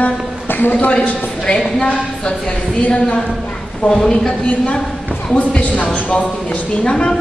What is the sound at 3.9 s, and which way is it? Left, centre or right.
A woman's voice, centre.